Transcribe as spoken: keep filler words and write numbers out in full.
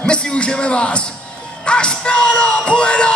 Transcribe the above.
My si užijeme vás. Až ráno, bueno!